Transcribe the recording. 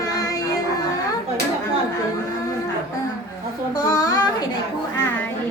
ขอให้ได้ผู้อาย